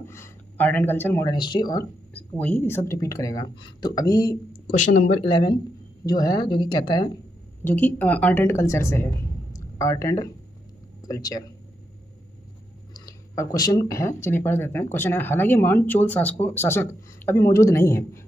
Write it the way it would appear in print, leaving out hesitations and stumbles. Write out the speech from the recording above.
Art and culture, modern history और वही सब रिपीट करेगा। तो अभी क्वेश्चन नंबर 11 जो है, जो कि कहता है, जो कि art and culture से है, art and culture. और क्वेश्चन है, चलिए पढ़ देते हैं। क्वेश्चन है, हालांकि महान चोल शासक अभी मौजूद नहीं है।